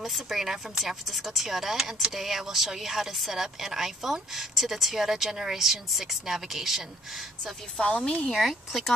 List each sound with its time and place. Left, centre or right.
0.0 s speech: centre
7.7 s speech: centre
8.3 s speech: centre